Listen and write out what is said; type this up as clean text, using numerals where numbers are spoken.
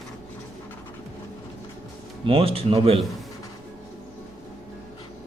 Most noble.